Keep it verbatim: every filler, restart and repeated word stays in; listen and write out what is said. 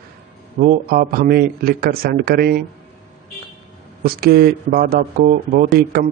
वो आप हमें लिखकर सेंड करें। उसके बाद आपको बहुत ही कम।